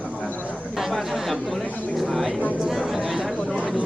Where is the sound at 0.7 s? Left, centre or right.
Centre.